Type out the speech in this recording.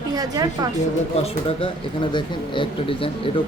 6500। 6500 টাকা। এখানে দেখেন একটা ডিজাইন, এটাও।